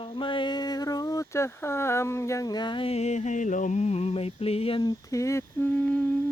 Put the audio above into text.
ไม่รู้จะห้ามยังไงให้ลมไม่เปลี่ยนทิศ